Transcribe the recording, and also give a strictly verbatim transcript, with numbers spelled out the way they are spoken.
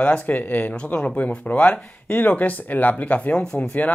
Verdad es que eh, nosotros lo pudimos probar y lo que es la aplicación funciona.